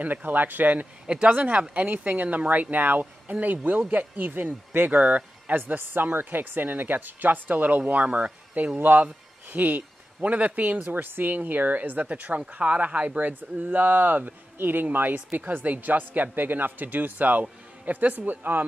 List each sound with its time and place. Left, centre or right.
0.0 s a man's voice: right
1.0 s a man's voice: right
8.7 s a man's voice: right